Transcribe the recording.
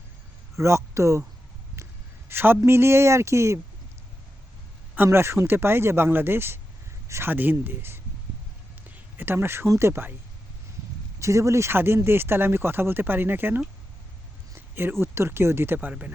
রক্ত সব মিলিয়েই আর কি আমরা শুনতে পাই যে বাংলাদেশ স্বাধীন দেশ। এটা আমরা শুনতে পাই। যদি বলি স্বাধীন দেশ, তাহলে আমি কথা বলতে পারি না কেন? এর উত্তর কেউ দিতে পারবে না।